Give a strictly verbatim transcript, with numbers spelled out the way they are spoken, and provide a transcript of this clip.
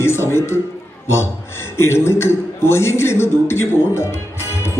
ഈ സമയത്ത്? വാ, എഴുന്നേക്ക്. വയ്യെങ്കിൽ ഇന്ന് ഡ്യൂട്ടിക്ക് പോകണ്ട.